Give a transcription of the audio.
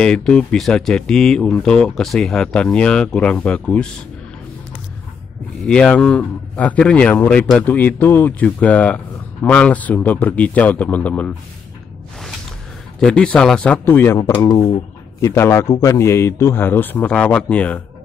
Yaitu bisa jadi untuk kesehatannya kurang bagus, yang akhirnya murai batu itu juga males untuk berkicau teman-teman. Jadi salah satu yang perlu kita lakukan yaitu harus merawatnya.